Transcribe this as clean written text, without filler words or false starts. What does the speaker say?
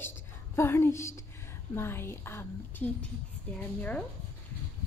Varnished my TT stair mural.